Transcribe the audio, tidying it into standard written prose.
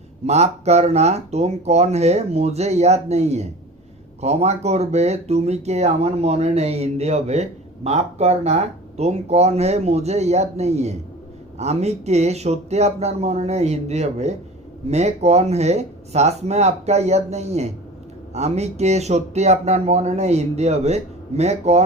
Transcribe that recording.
माफ करना, तुम कौन है मुझे याद नहीं है। ক্ষমা করবে, তুমি কে আমার মনে নেই, হিন্দি হবে माफ करना, तुम कौन है मुझे याद नहीं है। আমি কে সত্যি আপনার মনে নেই, হিন্দি হবে मैं कौन है सच में आपका याद नहीं है। আমি কে সত্যি আপনার মনে নেই, হিন্দি হবে मैं कौन।